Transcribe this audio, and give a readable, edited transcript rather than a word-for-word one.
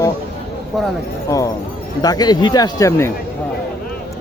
করা লাগবে। ও, ডাকে হিট আসছে আপনি। হ্যাঁ।